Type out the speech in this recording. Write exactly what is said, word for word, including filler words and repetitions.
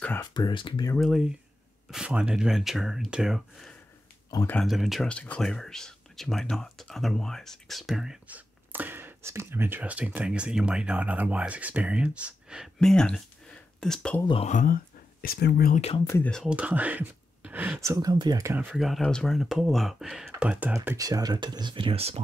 Craft brews can be a really fun adventure into all kinds of interesting flavors that you might not otherwise experience. Speaking of interesting things that you might not otherwise experience, man, this polo, huh? It's been really comfy this whole time. So comfy, I kind of forgot I was wearing a polo. But uh, big shout out to this video sponsor.